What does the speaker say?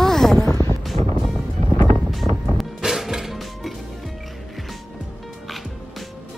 God.